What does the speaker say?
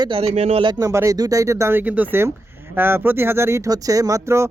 আর এই manual 1 number, এই দুইটা ইটের দামই কিন্তু সেম। প্রতি হাজার ইট হচ্ছে মাত্র।